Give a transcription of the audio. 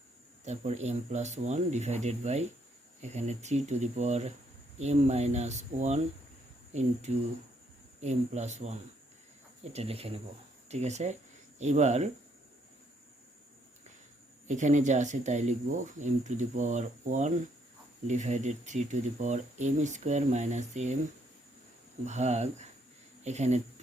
তারপর m plus one divided by এখানে three to the power m minus one into m plus one, এটা লিখে নেব, ঠিক আছে? এবার এখানে যা আছে তাই লিখব। M to the power one divided three to the power m square minus m ভাগ এখানে।